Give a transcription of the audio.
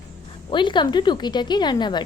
Welcome to টুকিটাকি রান্নাবাড়ি।